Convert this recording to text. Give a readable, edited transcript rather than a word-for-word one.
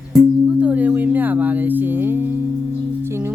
ကုသိုလ်တွေဝေမျှပါတယ်ရှင်။ကြည်နူး။